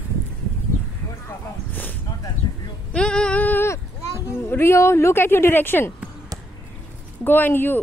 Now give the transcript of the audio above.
Rio, look at your direction. Go and you.